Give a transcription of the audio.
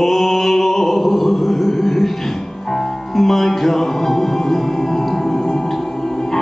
O Lord, my God.